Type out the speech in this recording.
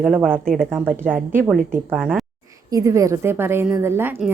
വളർത്തിയെടുക്കാൻ പറ്റിയൊരു അടിപൊളി ടിപ്പാണ്. ഇത് വെറുതെ പറയുന്നതല്ല.